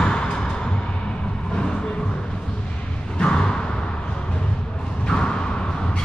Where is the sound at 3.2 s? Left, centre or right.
Left.